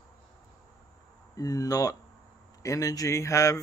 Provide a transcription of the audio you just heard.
Not Energy have.